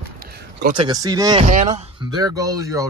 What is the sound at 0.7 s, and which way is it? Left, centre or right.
Speech, centre.